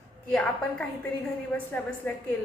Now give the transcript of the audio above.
की आपण काहीतरी घरी बसल्या बसल्या केलं.